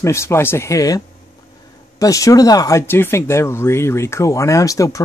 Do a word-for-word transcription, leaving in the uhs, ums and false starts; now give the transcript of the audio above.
Smith Splicer here. But short of that, I do think they're really, really cool. And I am still